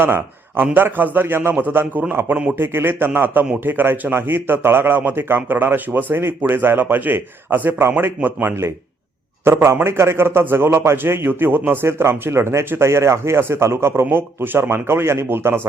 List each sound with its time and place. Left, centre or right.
0.0 s a man's voice: right